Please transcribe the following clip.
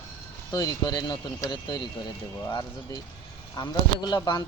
তৈরি করে নতুন করে তৈরি করে দেব। আর যদি আমরা যেগুলো বান।